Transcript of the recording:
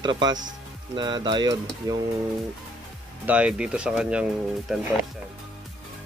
Ultra fast na diode, yung diode dito sa kanyang 10%.